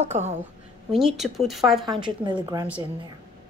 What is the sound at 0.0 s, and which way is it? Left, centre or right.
Speech, right.